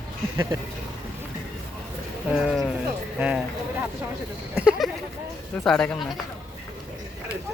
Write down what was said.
হ্যাঁ, সাড়ে কেমন?